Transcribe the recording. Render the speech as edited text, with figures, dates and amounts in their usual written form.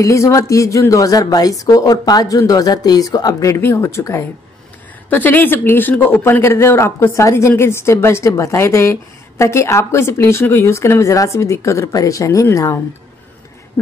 Release हुआ 30 जून 2022 को और 5 जून 2023 को अपडेट भी हो चुका है। तो चलिए इस एप्लीकेशन को ओपन कर दे और आपको सारी जानकारी step by step बताए थे ताकि आपको इस एप्लीकेशन को यूज करने में जरा सी भी दिक्कत और परेशानी ना हो।